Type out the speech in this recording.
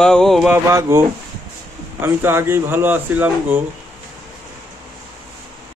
ও বাবা গো, আমি তো আগেই ভালো আছিলাম গো।